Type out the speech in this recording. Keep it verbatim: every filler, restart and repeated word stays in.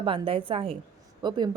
बांधायचा आहे व पिंपळ.